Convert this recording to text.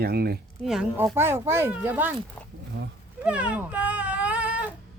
หยังนี่ นี่หยังออกไปออกไปอย่าบัง ฮะ อิหยังหรอ